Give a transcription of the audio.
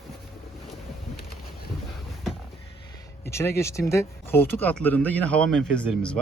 İçine geçtiğimde koltuk altlarında yine hava menfezlerimiz var.